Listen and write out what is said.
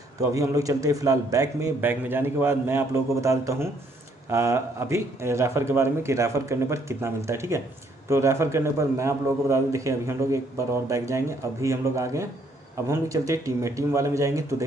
तो अभी हम लोग चलते हैं फिलहाल बैक में। बैक में जाने के बाद मैं आप लोगों को बता देता हूँ अभी रेफ़र के बारे में कि रेफ़र करने पर कितना मिलता है, ठीक है। तो रेफ़र करने पर मैं आप लोगों को बता दूँ, देखिए अभी हम लोग एक बार और बैक जाएंगे। अभी हम लोग आ गए, अब हम लोग चलते हैं टीम में। टीम वाले में जाएंगे तो।